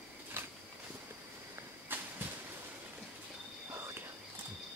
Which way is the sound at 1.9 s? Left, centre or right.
Right.